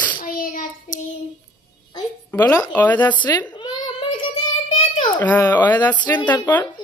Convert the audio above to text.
বলো অহেদ আসরিন। হ্যাঁ, অহেদ আসরিন। তারপর?